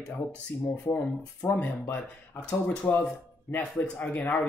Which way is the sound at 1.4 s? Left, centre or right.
Left.